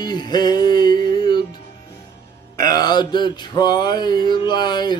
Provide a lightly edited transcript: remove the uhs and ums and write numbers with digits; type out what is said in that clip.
Hailed at the twilight.